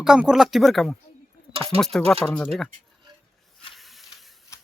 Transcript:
काम करू लागते बरं का मग. असं मस्त वातावरण झालंय का.